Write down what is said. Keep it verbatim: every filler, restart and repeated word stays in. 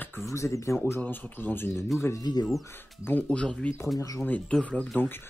Que vous allez bien. Aujourd'hui on se retrouve dans une nouvelle vidéo. Bon, aujourd'hui première journée de vlog, donc.